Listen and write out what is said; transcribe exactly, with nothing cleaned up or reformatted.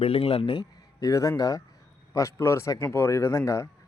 బిల్డింగ్లన్నీ ఈ విధంగా first floor, second floor ఈ విధంగా.